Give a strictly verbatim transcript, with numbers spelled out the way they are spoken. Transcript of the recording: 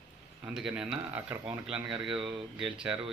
అందుకనైనా అక్కడ పవన్ కళ్యాణ్ గారు గెలిచారు.